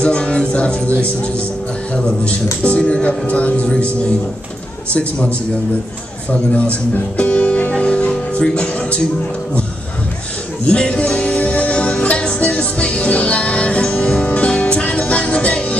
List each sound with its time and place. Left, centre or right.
0.0 s music: left
2.0 s speech: centre
6.5 s music: left
10.7 s music: left